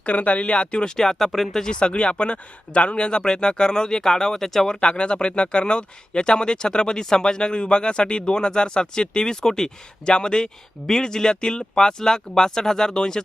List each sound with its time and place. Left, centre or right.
0.0 s speech: left
0.9 s speech: centre
1.8 s speech: left; by 4.6 s centre
4.6 s speech: left
10.1 s speech: left